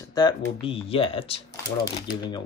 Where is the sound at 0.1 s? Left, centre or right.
Centre.